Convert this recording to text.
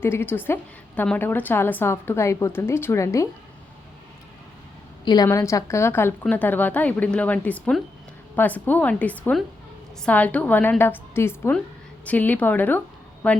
తిరిగి చూస్తే టమాటా కూడా చాలా సాఫ్ట్గా అయిపోతుంది. చూడండి, ఇలా మనం చక్కగా కలుపుకున్న తర్వాత ఇప్పుడు ఇందులో 1 టీ స్పూన్ పసుపు, 1 tea spoon salt, 1.5 tea spoon chilli powder, 1.